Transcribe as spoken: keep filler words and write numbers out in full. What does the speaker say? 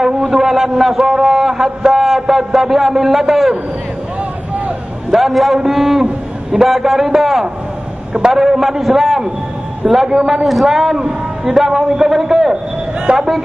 Yahudu walan Nasara hatta tattabi'a millatahum. Dan Yahudi tidak akan rida kepada umat Islam selagi umat Islam tidak mau ikut mereka. Tapi